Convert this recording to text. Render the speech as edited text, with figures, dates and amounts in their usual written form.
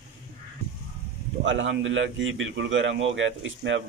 तो अल्हम्दुलिल्लाह घी बिल्कुल गर्म हो गया। तो इसमें अब